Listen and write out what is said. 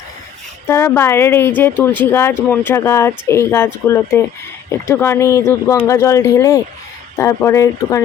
তারা বাইরের এই যে তুলসী গাছ, মনসা গাছ, এই গাছগুলোতে একটুখানি দুধ গঙ্গা জল ঢেলে তারপরে একটুখানি।